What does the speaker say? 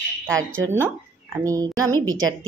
তার জন্য আমি বিটার।